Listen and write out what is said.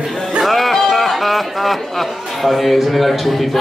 Funny, there's only like two people.